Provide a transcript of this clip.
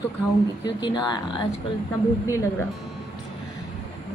तो खाऊंगी, क्योंकि ना आजकल इतना भूख नहीं लग रहा।